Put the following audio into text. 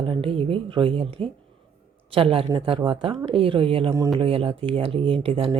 ఇవి రొయ్యల్ని చల్లారిన తర్వాత ఈ రొయ్యల ముళ్ళు ఎలా తీయాలి ఏంటిది.